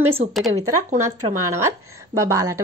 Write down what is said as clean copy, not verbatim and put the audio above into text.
මේ සුප් එක විතරක් වුණත් ප්‍රමාණවත් බබාලට.